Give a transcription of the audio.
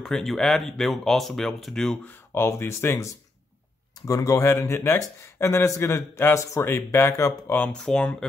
You add, they will also be able to do all of these things. I'm going to go ahead and hit next, and then it's going to ask for a backup form.